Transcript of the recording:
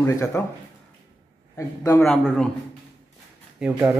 रहेछ त, एकदम राम्रो रुम। एउटा।